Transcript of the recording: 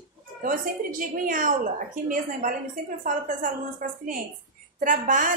Então eu sempre digo em aula, aqui mesmo na Embaleme, eu sempre falo para as alunas, para as clientes, trabalhe.